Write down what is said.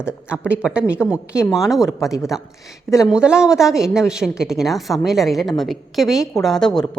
அப்படிப்பட்ட மிக முக்கியமான ஒரு பதிவு தான். இதில் முதலாவதாக என்ன விஷயம்னு கேட்டிங்கன்னா, சமையலறையில் நம்ம வைக்கவே கூடாத ஒரு